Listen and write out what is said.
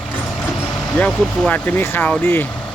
เดี๋ยวคุณปู่อาจจะมีข่าวดี